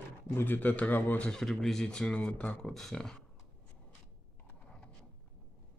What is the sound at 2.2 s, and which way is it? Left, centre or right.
Speech, left.